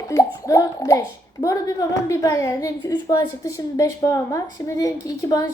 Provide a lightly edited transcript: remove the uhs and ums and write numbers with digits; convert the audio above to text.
3, 4, 5. Bu arada bir babam bir ben yani. Diyelim ki 3 bana çıktı. Şimdi 5 babama. Şimdi diyelim ki 2 bana.